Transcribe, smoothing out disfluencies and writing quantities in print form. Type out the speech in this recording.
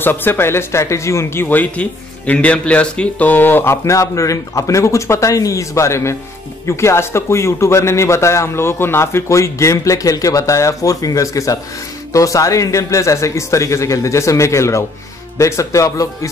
सबसे पहले स्ट्रैटेजी उनकी वही थी इंडियन प्लेयर्स की। तो अपने को कुछ पता ही नहीं इस बारे में, क्योंकि आज तक कोई यूट्यूबर ने नहीं बताया हम लोगों को, ना फिर कोई गेम प्ले खेल के बताया फोर फिंगर्स के साथ। तो सारे इंडियन प्लेयर्स ऐसे इस तरीके से खेलते जैसे मैं खेल रहा हूँ, देख सकते हो आप लोग।